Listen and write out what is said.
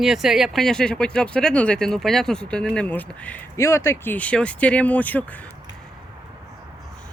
Ні, це я б, звісно, ще хотіла б всередину зайти, ну, понятно, що то не можна. І отакий ще ось теремочок.